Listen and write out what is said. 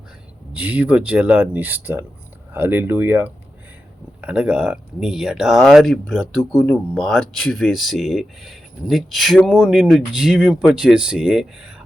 జీవజలాన్ని ఇస్తాను. హల్లెలూయా. అనగా నీ ఎడారి బ్రతుకును మార్చివేసే, నిత్యము నిన్ను జీవింపచేసే.